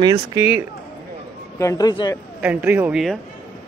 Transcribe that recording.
Means कि country च entry हो गई है।